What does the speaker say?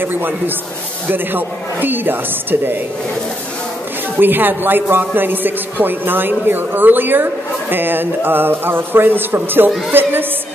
Everyone who's going to help feed us today. We had Lightrock 96.9 here earlier, and our friends from Tilton Fitness.